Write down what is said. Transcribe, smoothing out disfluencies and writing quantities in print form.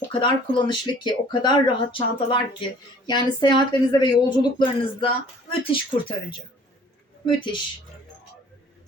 O kadar kullanışlı ki, o kadar rahat çantalar ki. Yani seyahatlerinizde ve yolculuklarınızda müthiş kurtarıcı. Müthiş.